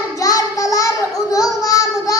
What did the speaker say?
جار سالار ئۇنىڭ نامىدا.